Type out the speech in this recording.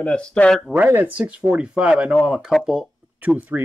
Going to start right at 6:45. I know I'm a couple, 2, 3